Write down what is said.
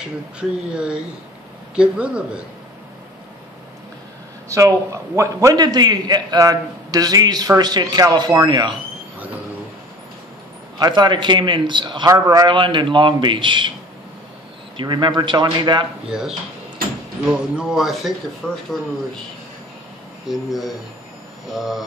The tree, get rid of it. So when did the disease first hit California? I don't know. I thought it came in Harbor Island and Long Beach. Do you remember telling me that? Yes. No, I think the first one was in